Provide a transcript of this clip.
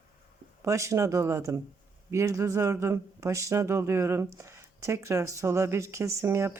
Başına doladım. Bir düz ördüm. Başına doluyorum. Tekrar sola bir kesim yapıyorum.